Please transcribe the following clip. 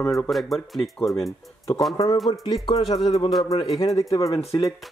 উপর একবার ক্লিক করবেন। তো কনফার্মের উপর ক্লিক করার সাথে সাথে বন্ধুরা আপনারা এখানে দেখতে পারবেন সিলেক্ট।